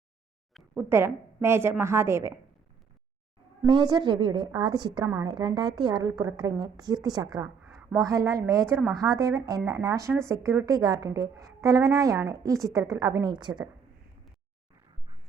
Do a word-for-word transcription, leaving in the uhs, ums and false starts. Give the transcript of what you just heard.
ഉത്തരം major Mahadevan. Major രവിയുടെ ആദ്യ ചിത്രമാണ് രണ്ടായിരത്തിയാറിൽ പുറത്തിറങ്ങിയ കീർത്തിചക്ര. മോഹൻലാൽ മേജർ മഹാദേവൻ എന്ന നാഷണൽ സെക്യൂരിറ്റി ഗാർഡിന്റെ തലവനായാണ് ഈ ചിത്രത്തിൽ അഭിനയിച്ചത്.